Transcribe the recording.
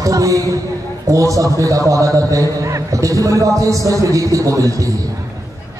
तो भी कोच का भूमिका को अदा करते हैं। और देखने वाली बात है, इस मैच में जीत किसको मिलती है।